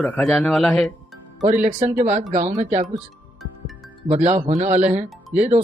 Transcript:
रखा जाने वाला है और इलेक्शन के बाद गांव में क्या कुछ बदलाव होने वाले हैं, ये।